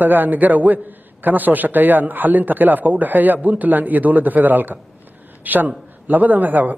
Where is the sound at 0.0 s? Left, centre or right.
Right.